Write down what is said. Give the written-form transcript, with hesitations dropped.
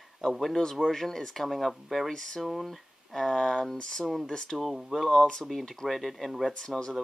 A Windows version is coming up very soon, and soon this tool will also be integrated in Redsn0w, so the